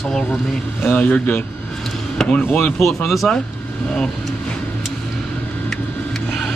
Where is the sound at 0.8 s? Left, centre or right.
Left.